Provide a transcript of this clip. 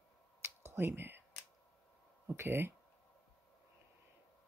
Clayman. Okay.